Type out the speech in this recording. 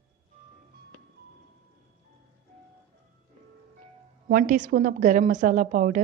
1 teaspoon of garam masala powder.